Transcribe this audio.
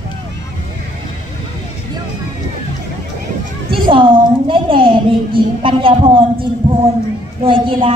ที่สองได้แก่เด็กหญิงปัญญาพรจินพลหน่วยกีฬา